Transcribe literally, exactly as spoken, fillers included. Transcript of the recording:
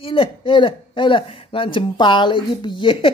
Ile, ele, ele, lan jempale iki piye?